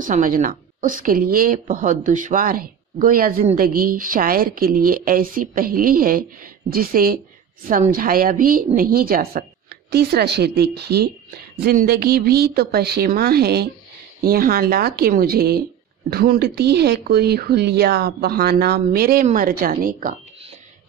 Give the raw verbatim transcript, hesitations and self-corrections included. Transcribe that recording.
समझना उसके लिए बहुत दुश्वार है। गोया ज़िंदगी शायर के लिए ऐसी पहेली है जिसे समझाया भी नहीं जा सकता। तीसरा शेर देखिए, ज़िंदगी भी तो पशेमा है यहाँ ला के मुझे, ढूंढती है कोई हुलिया बहाना मेरे मर जाने का।